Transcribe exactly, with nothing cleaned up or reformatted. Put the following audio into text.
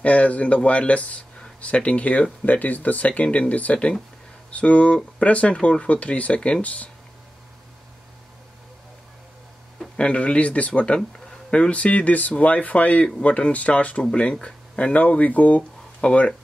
as in the wireless setting here, that is the second in this setting. So press and hold for three seconds and release this button. Now you will see this Wi-Fi button starts to blink, and now we go our